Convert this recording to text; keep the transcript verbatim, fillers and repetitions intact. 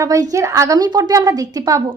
ধারাবাহিকের আগামী পর্বে আমরা দেখতে পাবো।